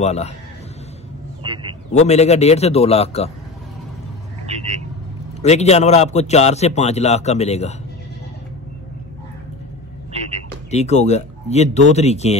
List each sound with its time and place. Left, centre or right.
0.0 s a man's voice: centre
1.4 s a sound: centre
2.0 s a man's voice: centre
4.5 s vehicle: centre
5.4 s a man's voice: centre
10.7 s a man's voice: centre